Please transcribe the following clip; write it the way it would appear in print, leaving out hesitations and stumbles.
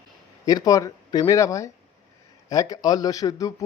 এরপর প্রেমের আভায় এক অলস দুপুর।